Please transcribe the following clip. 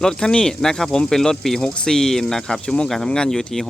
รถคันนี้นะครับผมเป็นรถปี 64 นะครับชั่วโมงการทำงานอยู่ที่